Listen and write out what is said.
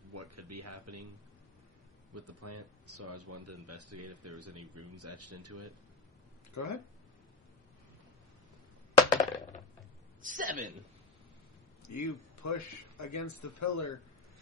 What could be happening with the plant, so I was wanting to investigate if there was any runes etched into it. Go ahead. 7! You push against the pillar.